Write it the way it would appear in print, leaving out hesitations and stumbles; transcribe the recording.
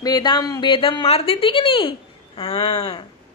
बेदम बेदम मार देती कि नहीं? हाँ।